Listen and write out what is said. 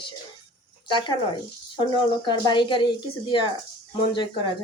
টাকা নয়, স্বর্ণ অলংকার, বাড়ি গাড়ি কিছু দিয়া মন জয় করা যায়।